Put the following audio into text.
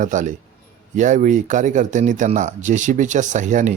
आले. यावेळी कार्यकर्त्यांनी त्यांना जेसीबीच्या साह्याने.